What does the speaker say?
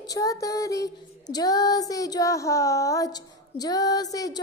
छतरी, ज से जहाज, ज से।